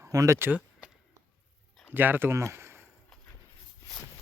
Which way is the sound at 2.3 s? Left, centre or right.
Right.